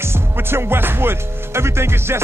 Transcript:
With Tim Westwood, everything is just.